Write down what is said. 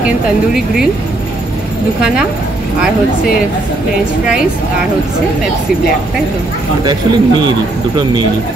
Chicken tandoori grill দুখানা, আর হচ্ছে French fries, আর হচ্ছে পেপসি ব্ল্যাক, তাই তো? এটা অ্যাকচুয়ালি মিল, দুটো মিল।